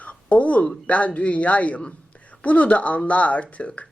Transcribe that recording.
Oğul, ben dünyayım. Bunu da anla artık.